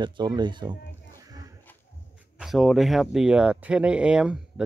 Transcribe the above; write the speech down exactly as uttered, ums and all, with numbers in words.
Minutes only. So so they have the uh, ten A M. The